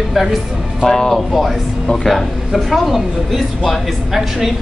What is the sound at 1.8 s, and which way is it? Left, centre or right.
Speech, centre.